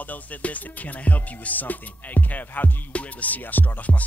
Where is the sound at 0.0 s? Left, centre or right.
Left.